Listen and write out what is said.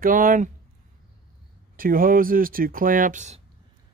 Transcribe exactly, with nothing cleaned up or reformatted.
On. Two hoses, two clamps.